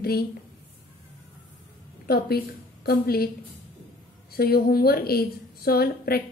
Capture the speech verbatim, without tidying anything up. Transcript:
Topic complete. So your homework is solve practice.